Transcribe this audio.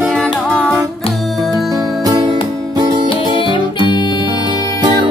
Đón đưa đêm đêm.